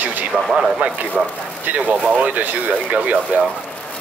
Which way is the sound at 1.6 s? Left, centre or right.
Right.